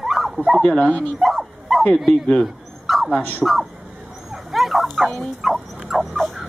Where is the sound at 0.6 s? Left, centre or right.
Left.